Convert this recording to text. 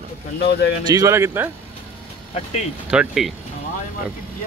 ठंडा हो जाएगा। चीज़ वाला कितना है? 30। 30।